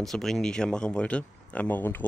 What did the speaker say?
Zu bringen, die ich ja machen wollte. Einmal rundherum.